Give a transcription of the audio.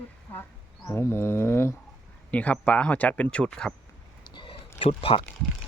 หมูหมู นี่ครับป๋าเขาจัดเป็นชุดครับ ชุดผัก